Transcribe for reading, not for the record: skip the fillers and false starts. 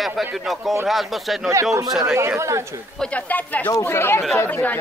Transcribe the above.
Feküdni a kórházba, szedni a gyógyszereket. Hogy a tetves Gyógyszereket szedni.